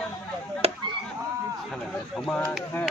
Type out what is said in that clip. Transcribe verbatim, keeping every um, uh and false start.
Thama.